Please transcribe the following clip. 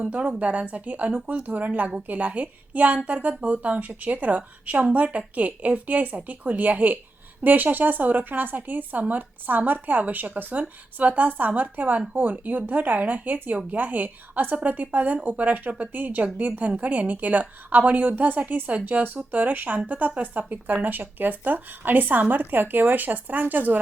गुंतवणूकदारांसाठी अनुकूल धोरण लागू केलं आहे. या अंतर्गत बहुतांश क्षेत्र 100% एफडीआयसाठी खुली आहे. देशाच्या संरक्षणासाठी सामर्थ्य आवश्यक असून स्वतः सामर्थ्यवान होऊन युद्ध टाळणं हेच योग्य आहे, असं प्रतिपादन उपराष्ट्रपती जगदीप धनखड यांनी केलं. आपण युद्धासाठी सज्ज असू तरच शांतता प्रस्थापित करणं शक्य असतं आणि सामर्थ्य केवळ शस्त्रांच्या जोरावर.